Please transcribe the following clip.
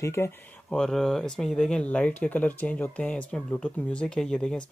ठीक है। और इसमें ये देखें लाइट के कलर चेंज होते हैं, इसमें ब्लूटूथ म्यूज़िक है, ये देखें।